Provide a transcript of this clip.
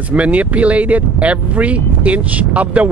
Manipulated every inch of the